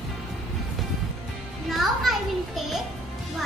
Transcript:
Now I will take